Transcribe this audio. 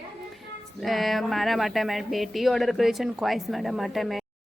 મારા માટે મેં બે ટી ઓર્ડર કરી છે અને ખ્વાઈશ મેડમ માટે મેં.